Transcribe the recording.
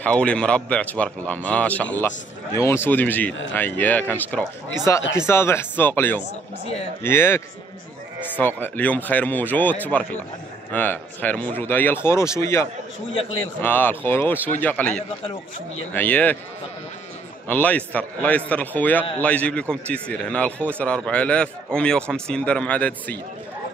حولي مربع تبارك الله ما شاء الله. يونس ود مجيد، هيا كنشكرو. كي صابح السوق اليوم؟ مزيان. ياك السوق اليوم خير موجود تبارك الله. خير موجود. هي الخروج شوية شوية قليل. الخروج شوية قليل. باقي الوقت شوية. ياك الله يستر، الله يستر الخويا، الله يجيب لكم التيسير. هنا الخوت راه 4150 درهم عدد السيد.